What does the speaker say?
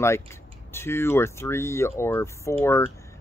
Like 2 or 3 or 4.